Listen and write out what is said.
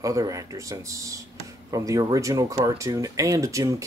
Other actors since from the original cartoon and Jim